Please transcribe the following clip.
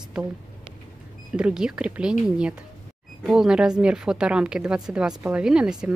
Стол. Других креплений нет. Полный размер фоторамки 22,5 на